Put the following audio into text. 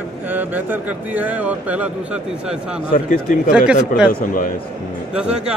बेहतर करती है और पहला, दूसरा, तीसरा स्थान। सर, किस टीम का बेहतर प्रदर्शन रहा है इसमें? जैसा कि।